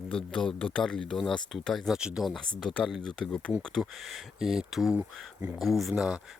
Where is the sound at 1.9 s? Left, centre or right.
Centre.